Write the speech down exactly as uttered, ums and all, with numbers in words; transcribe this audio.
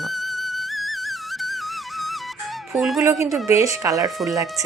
ফুলগুলো কিন্তু বেশ কালারফুল লাগছে।